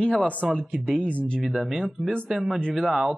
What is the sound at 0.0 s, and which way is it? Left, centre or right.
Speech, centre.